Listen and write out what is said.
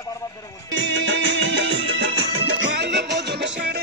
বারবার ধরে বলছি।